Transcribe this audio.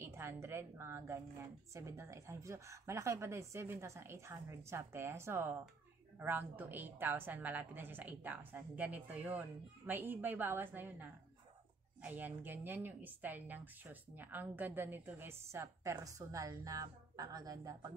800, mga ganyan. 7,800. So, malaki pa din, 7,800 sa peso. Round to 8,000, malapit na siya sa 8,000. Ganito yun. May ibay bawas na yun, ha. Ayan, ganyan yung style ng shoes niya. Ang ganda nito, guys, sa personal, napakaganda. Pag